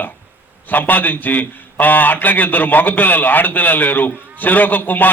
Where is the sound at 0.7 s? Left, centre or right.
Left.